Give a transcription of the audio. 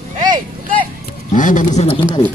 Ada di sana kembali.